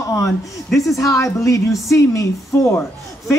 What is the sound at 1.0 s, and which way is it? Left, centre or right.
A woman's voice, left.